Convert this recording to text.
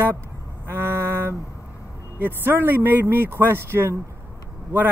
It certainly made me question what